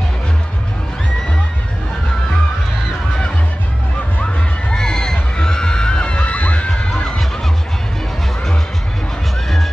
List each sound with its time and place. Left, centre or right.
4.7 s music: centre; by 6.7 s left